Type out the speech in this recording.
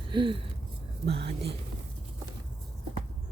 많이.